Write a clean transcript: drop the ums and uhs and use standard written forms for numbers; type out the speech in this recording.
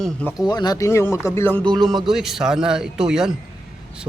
Makuha natin yung magkabilang dulo, mga gawiks. Sana ito yan. So